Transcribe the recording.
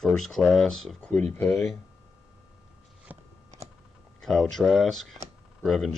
First class of Kwity Paye. Kyle Trask, Brevin